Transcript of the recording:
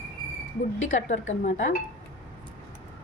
బుడ్డి cut work అనమాట.